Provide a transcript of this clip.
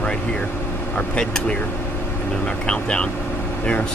Right here, our PED clear, and then our countdown there.